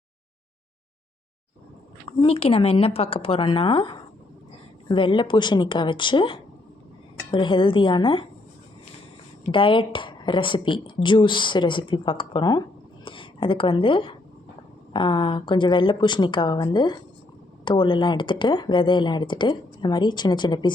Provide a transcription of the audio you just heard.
இன்றைக்கி நம்ம என்ன பார்க்க போகிறோன்னா, வெள்ளை பூசணிக்காய் வச்சு ஒரு ஹெல்த்தியான diet recipe, juice recipe பார்க்க போகிறோம். அதுக்கு வந்து கொஞ்சம் வெள்ளை பூசணிக்காவை வந்து தோலெல்லாம் எடுத்துகிட்டு, விதையெல்லாம் எடுத்துகிட்டு இந்த மாதிரி சின்ன சின்ன பீஸ்.